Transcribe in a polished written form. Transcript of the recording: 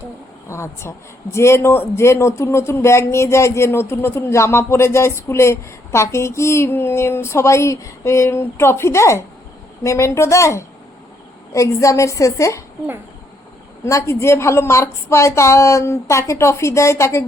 আচ্ছা, যে নতুন নতুন ব্যাগ নিয়ে যায়, যে নতুন নতুন জামা পরে যায় স্কুলে, তাকেই কি সবাই ট্রফি দেয়, মেমেন্টো দেয় এক্সামের শেষে? না। নাকি যে ভালো মার্কস পায় তাকে ট্রফি দেয়, তাকে?